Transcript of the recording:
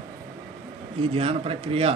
ఈ ధ్యాన ప్రక్రియ.